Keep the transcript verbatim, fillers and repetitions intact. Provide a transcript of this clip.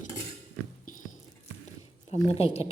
അപ്പം നമ്മൾ കഴിക്കട്ടെ.